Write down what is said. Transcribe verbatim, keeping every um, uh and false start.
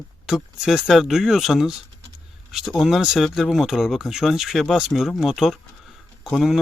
Tık sesler duyuyorsanız işte onların sebepleri bu motorlar. Bakın şu an hiçbir şeye basmıyorum. Motor konumunu